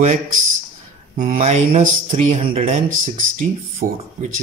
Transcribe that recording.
X minus 364, which